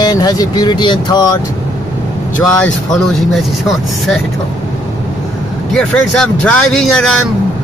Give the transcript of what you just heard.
Man has a purity in thought, joy follows him as his own shadow. Dear friends, I'm driving and I'm